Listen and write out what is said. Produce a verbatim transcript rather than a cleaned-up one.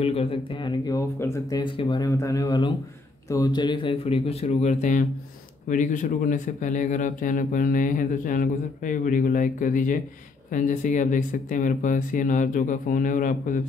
कर सकते हैं, यानी कि ऑफ कर सकते हैं, इसके बारे में बताने वाला हूँ। तो चलिए फ्रेंड्स, वीडियो को शुरू करते हैं। वीडियो को शुरू करने से पहले अगर आप चैनल पर नए हैं तो चैनल को सब्सक्राइब, वीडियो को लाइक कर दीजिए। फ्रेंड्स, जैसे कि आप देख सकते हैं मेरे पास ये नार्जो का फ़ोन है और आपको।